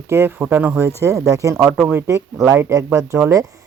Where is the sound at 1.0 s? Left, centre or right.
Right.